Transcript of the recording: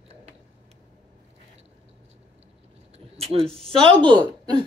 It's so good.